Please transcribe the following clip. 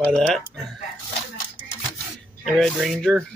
By that. The Red Ranger.